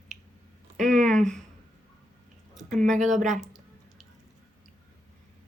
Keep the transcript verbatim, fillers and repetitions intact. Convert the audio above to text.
Mm. Mega dobre.